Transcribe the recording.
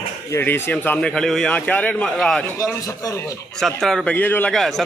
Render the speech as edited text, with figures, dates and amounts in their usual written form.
ये DCM सामने खड़ी हुई है। यहाँ क्या रेट रहा आज? 17 रुपये। 17 रुपये ये जो लगा है।